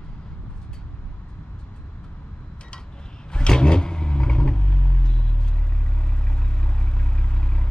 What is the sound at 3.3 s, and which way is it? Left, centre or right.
Vehicle, left.